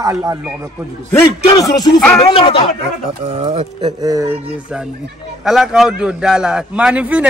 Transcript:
A lɔgɔ bɛ kojugu. Hey, k'a bɛ sɔrɔ sugu fɛ, bɛ tila ka taa. Sani. Ala k'aw don da la. Maaninfin.